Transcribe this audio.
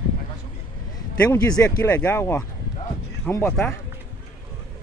Tem um dizer aqui legal, ó. Vamos botar?